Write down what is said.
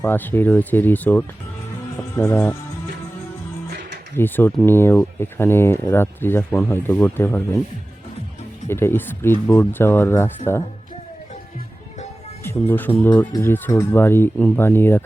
পাশেই রয়েছে রিসোর্ট। আপনারা রিসোর্ট নিয়েও এখানে রাত্রি যাপন হয়তো করতে পারবেন। এটা স্পিড বোট যাওয়ার রাস্তা। সুন্দর সুন্দর রিসোর্ট বাড়ি বানিয়ে রাখা।